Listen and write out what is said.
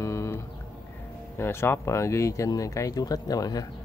shop ghi trên cái chú thích các bạn ha.